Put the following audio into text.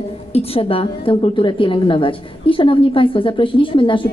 i trzeba tę kulturę pielęgnować. I szanowni Państwo, zaprosiliśmy naszych